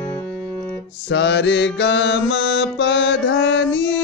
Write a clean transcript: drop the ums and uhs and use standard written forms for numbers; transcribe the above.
सा रे गा मा पा धा नी।